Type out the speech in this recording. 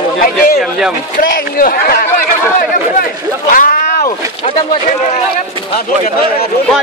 เยี่ยมเยี่ยม แกล้งอยู่ อ้าว ตำรวจเชิญครับ